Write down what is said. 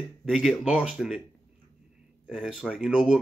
They get lost in it. And it's like, you know what?